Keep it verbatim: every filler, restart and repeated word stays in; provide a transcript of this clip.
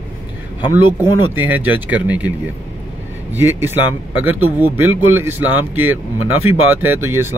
हम लोग कौन होते हैं जज करने के लिए? ये इस्लाम, अगर तो वो बिल्कुल इस्लाम के मुनाफी बात है तो ये इस्लाम।